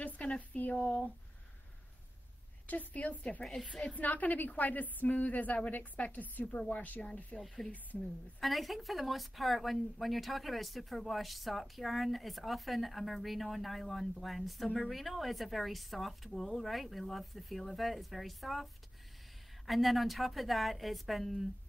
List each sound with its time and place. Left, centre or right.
0.2 s a sound: left
0.6 s a woman's voice: left
2.7 s a woman's voice: left
7.7 s a woman's voice: left
8.4 s a woman's voice: centre